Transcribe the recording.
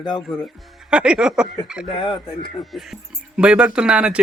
डावखोर. अयो. डाव्या हाताने काम. बाई बघ तुला नानाचे.